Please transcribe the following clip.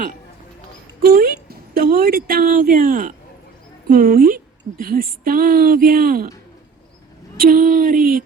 કોઈ દોડતા આવ્યા, કોઈ ધસતા આવ્યા. ચારે.